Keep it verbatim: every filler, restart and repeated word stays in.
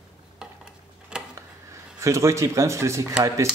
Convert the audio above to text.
Füllt ruhig die Bremsflüssigkeit bis